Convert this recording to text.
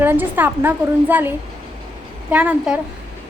सगळ्यांची स्थापना करून झाली. त्यानंतर.